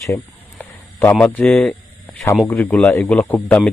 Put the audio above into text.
তো আমার যে সামগ্রীগুলা এগুলো খুব দামি।